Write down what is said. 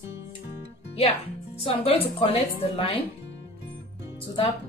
Yeah, so I'm going to connect the line to that.